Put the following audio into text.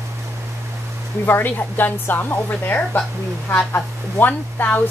We've already done some over there, but we had a 1,000.